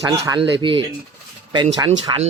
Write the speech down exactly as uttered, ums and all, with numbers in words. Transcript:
ชั้นๆเลยพี่ เป็น เป็นชั้นๆ